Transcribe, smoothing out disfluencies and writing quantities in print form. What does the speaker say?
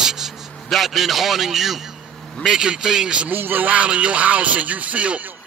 That been haunting you, making things move around in your house, and you feel